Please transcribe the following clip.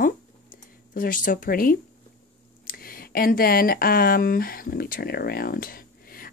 Those are so pretty. And then, let me turn it around.